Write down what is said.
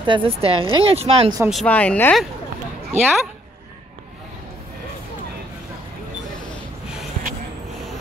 Das ist der Ringelschwanz vom Schwein, ne? Ja?